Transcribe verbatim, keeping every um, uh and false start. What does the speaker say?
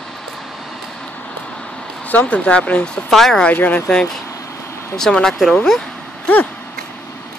Something's happening. It's a fire hydrant, I think. I think someone knocked it over? Huh.